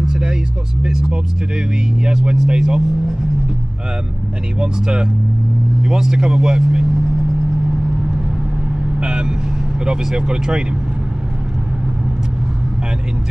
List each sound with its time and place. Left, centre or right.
0.0 s vehicle: centre
2.0 s speech: centre
4.6 s speech: centre
9.0 s vehicle: centre
9.8 s speech: centre